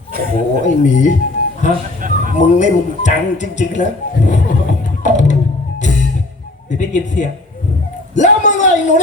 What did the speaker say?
โอ้โห ไอ้หมี ฮะ มึงนี่มึงจังจริงๆนะ เดี๋ยวได้ยินเสียง แล้วมึงไอ้หนู